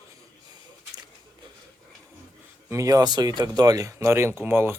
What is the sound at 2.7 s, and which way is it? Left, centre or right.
Speech, right.